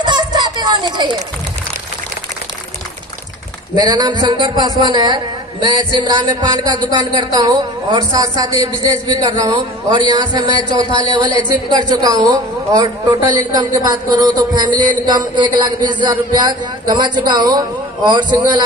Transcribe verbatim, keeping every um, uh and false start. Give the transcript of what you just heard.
Clapping होनी चाहिए। मेरा नाम शंकर पासवान है। मैं सिमरा में पान का दुकान करता हूँ और साथ साथ ये बिजनेस भी कर रहा हूँ और यहाँ से मैं चौथा लेवल अचीव कर चुका हूँ। और टोटल इनकम की बात करूँ तो फैमिली इनकम एक लाख बीस हजार रुपया कमा चुका हूँ और सिंगल।